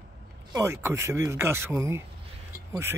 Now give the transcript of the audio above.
Oj, kurczę, zgasło mi. Muszę.